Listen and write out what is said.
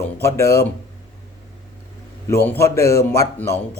ลวงพ่อเดิม หลวงพ่อเดิมวัดหนอง